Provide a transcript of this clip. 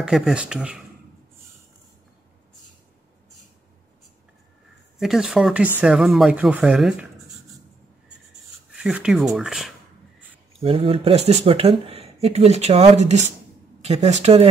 Capacitor. It is 47 microfarad, 50 volts. When we will press this button, it will charge this capacitor.